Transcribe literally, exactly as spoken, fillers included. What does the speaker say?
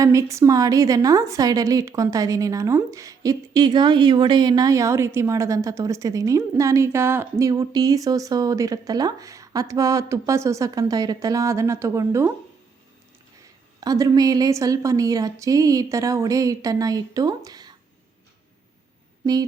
Mix ಮಾಡಿ ಇದನ್ನು ಸೈಡಲ್ಲಿ ಇಟ್ಕೊತಾ ಇದ್ದೀನಿ ನಾನು. ಇದು ಈಗ ಈ ವಡೆಯನ್ನು ಯಾವ ರೀತಿ ಮಾಡೋದಂತ ತೋರಿಸ್ತಿದ್ದೀನಿ ನಾನೀಗ. ನೀವು ಟೀ ಸೋಸೋದಿರುತ್ತಲ್ಲ ಅಥವಾ ತುಪ್ಪ ಸೋಸೋಕ್ಕಂತ ಇರುತ್ತಲ್ಲ, ಅದನ್ನು ತಗೊಂಡು ಅದ್ರ ಮೇಲೆ ಸ್ವಲ್ಪ ನೀರು ಹಚ್ಚಿ ಈ ಥರ ವಡೆ ಹಿಟ್ಟನ್ನು ಇಟ್ಟು ನೀ.